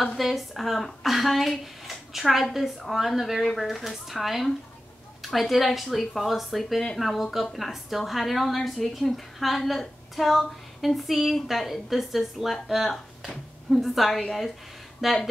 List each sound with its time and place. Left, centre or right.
0.2 s a woman's voice: centre